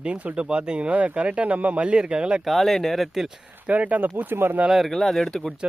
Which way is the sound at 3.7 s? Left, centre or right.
Right.